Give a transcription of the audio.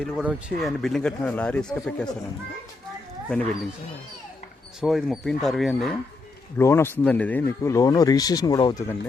వీళ్ళు కూడా వచ్చి అన్ని బిల్డింగ్ కట్టిన లారీ ఇసుక పెక్కేస్తారండి ఇవన్నీ బిల్డింగ్స్. సో ఇది 30 x 60 అండి. లోన్ వస్తుందండి. ఇది మీకు లోను రిజిస్ట్రేషన్ కూడా అవుతుందండి.